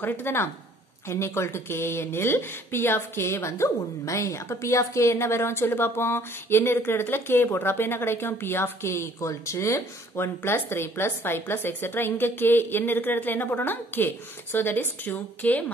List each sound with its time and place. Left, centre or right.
0.0 s speech: left